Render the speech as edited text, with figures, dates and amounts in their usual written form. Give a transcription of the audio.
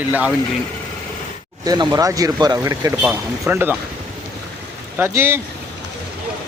இல்லை, ஆவின் கிரீன். நம்ம ராஜி இருப்பார், அவர்கிட்ட கேட்டுப்பாங்க. நம்ம ஃப்ரெண்டு தான் ராஜி.